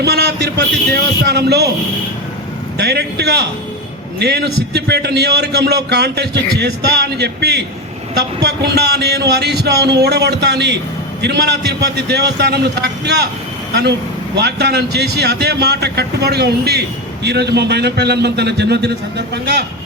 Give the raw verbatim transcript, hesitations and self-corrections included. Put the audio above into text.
తిరుమల తిరుపతి దేవస్థానంలో డైరెక్ట్గా నేను సిద్దిపేట నియోజకవర్గంలో కాంటెస్ట్ చేస్తా అని చెప్పి, తప్పకుండా నేను హరీష్ రావును ఓడగొడతా అని తిరుమల తిరుపతి దేవస్థానంలో సాక్షిగా తను వాగ్దానం చేసి, అదే మాట కట్టుబడిగా ఉండి, ఈరోజు మా మైనంపల్లి హనుమంత్ తన జన్మదిన సందర్భంగా.